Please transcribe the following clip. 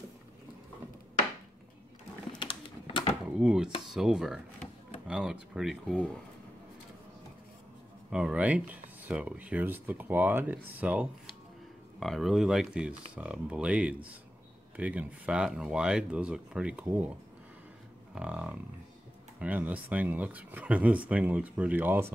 Ooh, it's silver. That looks pretty cool. Alright, so here's the quad itself. I really like these blades. Big and fat and wide. Those look pretty cool. Man, this thing looks pretty awesome.